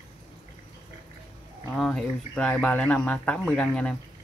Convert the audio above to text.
Đó, hiệu Sprite 305 80 răng nha anh em.